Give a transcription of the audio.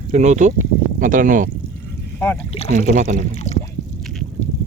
তুই নো তো মাথাটা নো। তোর মাথা নো।